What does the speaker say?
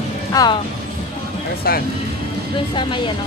Oo. Ano saan? Doon sa may ano.